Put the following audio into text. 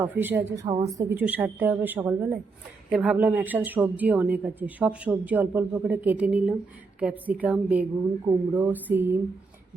অফিসে আছে, সমস্ত কিছু সারতে হবে সকালবেলায়। তাই ভাবলাম একসাথে সবজি অনেক আছে, সব সবজি অল্প অল্প করে কেটে নিলাম। ক্যাপসিকাম, বেগুন, কুমড়ো, সিম।